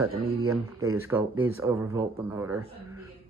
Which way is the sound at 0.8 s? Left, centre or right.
Centre.